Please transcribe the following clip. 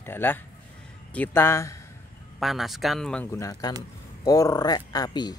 Adalah kita panaskan menggunakan korek api.